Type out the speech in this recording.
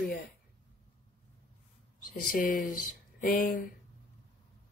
React. This is his thing.